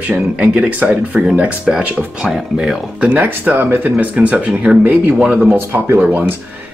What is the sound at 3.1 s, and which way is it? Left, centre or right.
Speech, right.